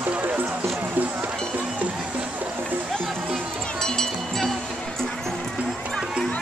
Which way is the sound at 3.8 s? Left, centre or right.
Centre.